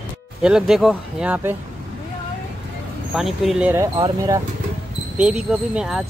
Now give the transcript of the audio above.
ये लोग देखो यहाँ पे पानी पूरी ले रहे हैं और मेरा बेबी को भी मैं आज।